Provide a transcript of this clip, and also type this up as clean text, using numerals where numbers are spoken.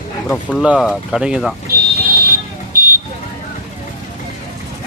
அப்புறம் ஃபுல்லாக கடைங்க தான்.